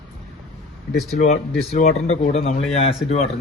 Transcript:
Distil വാട്ടറിന്റെ കൂടെ നമ്മൾ ഈ ആസിഡ് വാട്ടർ.